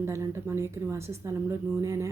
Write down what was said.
ఉండాలంటే మన యొక్క నివాస స్థలంలో నూనె అనే.